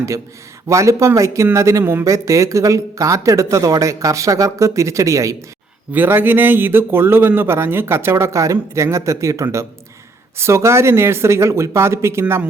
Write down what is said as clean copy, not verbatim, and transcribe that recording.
വലിപ്പം വയ്ക്കുന്നതിന് മുമ്പേ തേക്കുകൾ കാറ്റെടുത്തതോടെ കർഷകർക്ക് തിരിച്ചടിയായി. വിറകിനെ ഇത് കൊള്ളുവെന്ന് പറഞ്ഞ് കച്ചവടക്കാരും രംഗത്തെത്തിയിട്ടുണ്ട്. സ്വകാര്യ നഴ്സറികൾ ഉൽപ്പാദിപ്പിക്കുന്ന.